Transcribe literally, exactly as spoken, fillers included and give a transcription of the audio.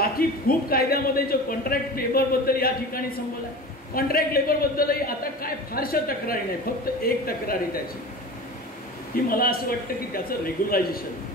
बाकी खूप कायद्यामध्ये जो कॉन्ट्रॅक्ट लेबरबद्दल या ठिकाणी संबल आहे, कॉन्ट्रॅक्ट लेबरबद्दलही आता काय फारशा तक्रारी नाही, फक्त एक तक्रारी त्याची की मला असं वाटतं की त्याचं रेग्युलरायझेशन.